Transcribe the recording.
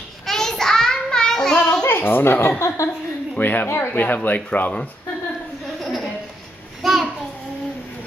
And he's on my leg. A little bit. Oh no. We have leg problems. Okay.